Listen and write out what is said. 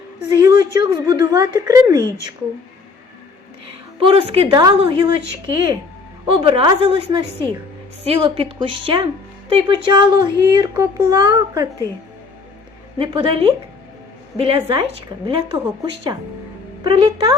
З гілочок збудувати криничку. Порозкидало гілочки, образилось на всіх, сіло під кущем та й почало гірко плакати. Неподалік, біля зайчика, біля того куща, пролітав.